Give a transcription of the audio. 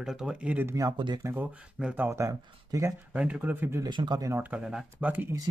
तो वो एरिथमिया आपको देखने को मिलता होता है, ठीक है। वेंट्रिकुलर फिब्रिलेशन का आपने नोट कर लेना है। बाकी।